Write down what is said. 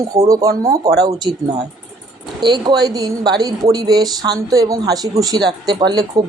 ক্ষৌরকর্ম করা উচিত নয়। এই কয়দিন বাড়ির পরিবেশ শান্ত এবং হাসি খুশি রাখতে পারলে খুব।